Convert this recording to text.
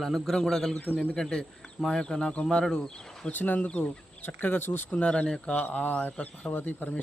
అనుగ్రహం కూడా కలుగుతుంది. ఎందుకంటే నా కుమారుడు వచ్చినందుకు చక్కగా చూసుకున్నారనే యొక్క ఆ యొక్క పార్వతీ పరమేశ్వర.